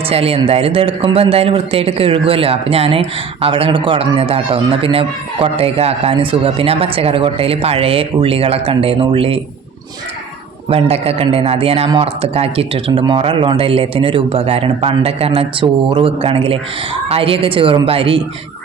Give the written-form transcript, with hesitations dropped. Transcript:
വെച്ചാൽ എന്തായാലും ഇത് എടുക്കുമ്പോൾ എന്തായാലും വൃത്തിയായിട്ട് കഴുകുമല്ലോ. അപ്പോൾ ഞാൻ അവിടെ അങ്ങോട്ട് കുടഞ്ഞതാട്ടോ. ഒന്ന് പിന്നെ കൊട്ടയൊക്കെ ആക്കാനും സുഖം. പിന്നെ ആ പച്ചക്കറി കൊട്ടയിൽ പഴയ ഉള്ളികളൊക്കെ ഉണ്ടായിരുന്നു, ഉള്ളി വെണ്ടക്കൊക്കെ ഉണ്ടായിരുന്നു. അത് ഞാൻ ആ മുറത്തൊക്കെ ആക്കി ഇട്ടിട്ടുണ്ട്. മുറ ഉള്ളതുകൊണ്ട് എല്ലാത്തിനും ഒരു ഉപകാരമാണ്. പണ്ടൊക്കെ പറഞ്ഞാൽ ചോറ് വെക്കുകയാണെങ്കിൽ അരിയൊക്കെ ചേറുമ്പോൾ അരി